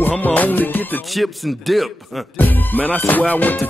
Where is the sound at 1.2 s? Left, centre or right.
Centre.